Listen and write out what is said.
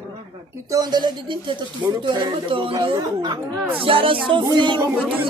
Tutondele didi ntete, tuvutwele matondo. Siara Sophie, kutu.